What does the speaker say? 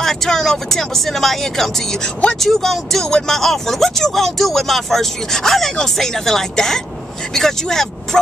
I turn over 10% of my income to you? What you gonna do with my offering? What you gonna do with my first fruits? I ain't gonna say nothing like that, because you have